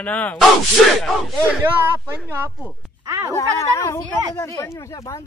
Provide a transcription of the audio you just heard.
ના. એ લ્યો, આ પન્યું આપું. આ હુકા દાદાનું છે. પન્યું છે. બાંધો.